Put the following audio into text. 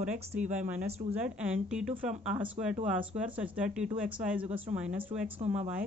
X, 3y minus 2z and T2 from R square to R square such that T2xy is equals to minus 2x comma y.